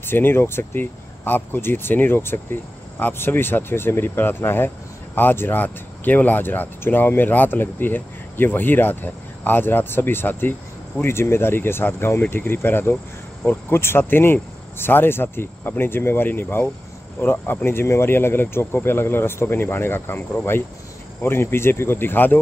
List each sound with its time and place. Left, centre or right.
0.0 s speech: left